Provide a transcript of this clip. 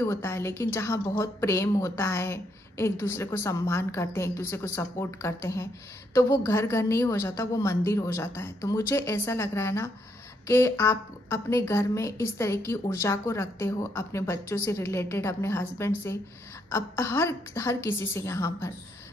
होता है, लेकिन जहाँ बहुत प्रेम होता है, एक दूसरे को सम्मान करते हैं, एक दूसरे को सपोर्ट करते हैं, तो वो घर घर नहीं हो जाता, वो मंदिर हो जाता है। तो मुझे ऐसा लग रहा है ना कि आप अपने घर में इस तरह की ऊर्जा को रखते हो, अपने बच्चों से रिलेटेड, अपने हस्बैंड से, अब हर किसी से यहाँ पर।